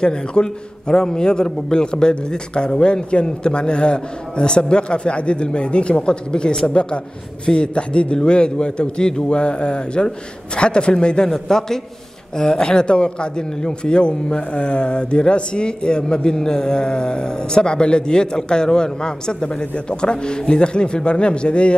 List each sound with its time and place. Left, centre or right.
0.0 s a man's voice: left